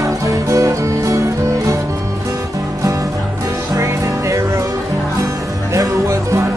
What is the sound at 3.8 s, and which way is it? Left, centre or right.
Music, right.